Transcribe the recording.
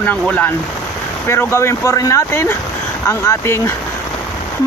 Ng ulan. Pero gawin po rin natin ang ating